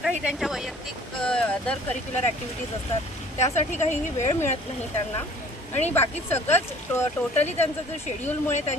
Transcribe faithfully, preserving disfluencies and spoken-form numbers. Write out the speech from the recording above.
काही त्यांच्या वैयक्तिक other curricular activities असतात, त्यासाठी काहीही वेळ मिळत नाही त्यांना. आणि बाकी सगळंच टो टोटली त्यांचं जो शेड्यूलमुळे.